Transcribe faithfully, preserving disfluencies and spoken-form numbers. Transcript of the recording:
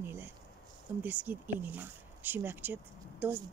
Îmi deschid inima și mi-accept toți.